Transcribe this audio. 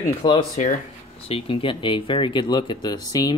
Getting close here, so you can get a very good look at the seam.